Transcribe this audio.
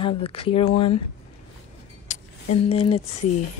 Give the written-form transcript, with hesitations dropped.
Have the clear one. And then let's see.